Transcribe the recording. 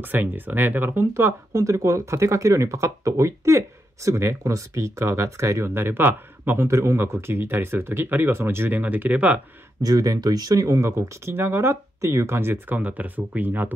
くさいんですよね。だから本当は、本当にこう立てかけるようにパカッと置いて、すぐね、このスピーカーが使えるようになれば、まあ本当に音楽を聴いたりするとき、あるいはその充電ができれば、充電と一緒に音楽を聴きながらっていう感じで使うんだったらすごくいいなと。